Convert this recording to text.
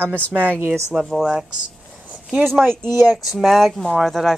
Mismagius level X. Here's my EX Magmar that I